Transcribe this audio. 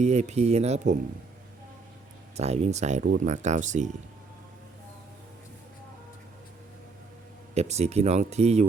VIP นะครับผม สายวิ่งสายรูดมา 94 FC พี่น้องที่อยู่